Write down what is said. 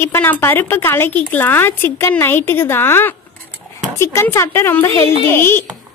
இப்போ நான் பருப்பு கலக்கிக்கலாம். சிக்கன் நைட்டுக்கு தான். சிக்கன் சாப்பிட்டா ரொம்ப ஹெல்தி.